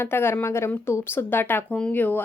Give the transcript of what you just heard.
आता गरमागरम तूपसुद्धा टाकून घेऊ.